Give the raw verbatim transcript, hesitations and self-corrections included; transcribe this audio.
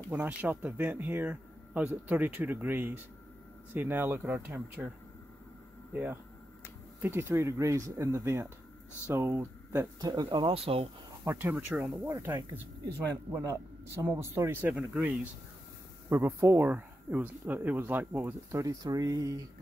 When I shot the vent here, I was at thirty-two degrees. See, now look at our temperature. Yeah, fifty-three degrees in the vent. So that, and also our temperature on the water tank is, is went, went up. So I'm almost thirty-seven degrees, where before it was, uh, it was like, what was it, thirty-three?